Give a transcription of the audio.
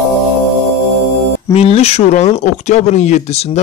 Milli Şuranın oktyabrın 7-sində.